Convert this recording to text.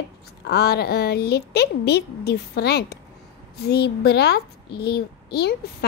Are a little bit different. Zebras live in